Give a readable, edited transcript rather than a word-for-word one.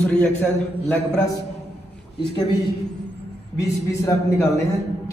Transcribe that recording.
दूसरी exercise leg press, इसके भी 20-20 रेप निकालने हैं।